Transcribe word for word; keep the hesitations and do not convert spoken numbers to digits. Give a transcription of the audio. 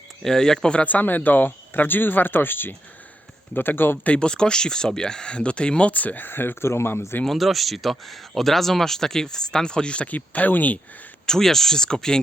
Jak powracamy do prawdziwych wartości, do tego, tej boskości w sobie, do tej mocy, którą mamy, do tej mądrości, to od razu masz taki stan, wchodzisz w takiej pełni, czujesz wszystko pięknie.